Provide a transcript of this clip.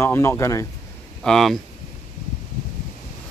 I'm not going to.